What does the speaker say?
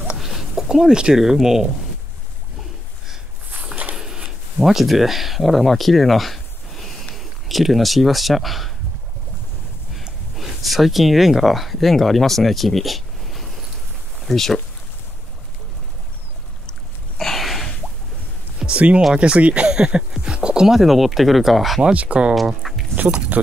ここまで来てる？もう。マジで？あら、まあ、綺麗なシーバスちゃん。最近縁がありますね、君。よいしょ。水門開けすぎ。ここまで登ってくるか。マジか。ちょっと。